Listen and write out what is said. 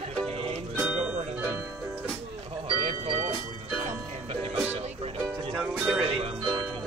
And we got rid of them. Therefore, Just tell me when you're ready.